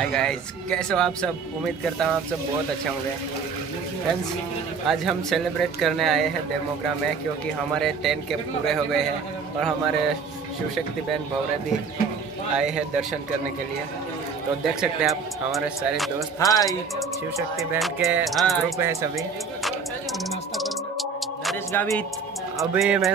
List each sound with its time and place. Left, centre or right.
0.0 s speech: centre
4.8 s speech: centre
7.7 s speech: centre
12.5 s speech: centre
14.6 s speech: centre
16.3 s speech: centre
17.6 s speech: centre
18.8 s speech: centre
20.2 s music: centre
22.6 s speech: centre